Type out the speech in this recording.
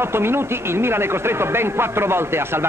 8 minuti il Milan è costretto ben 4 volte a salvare.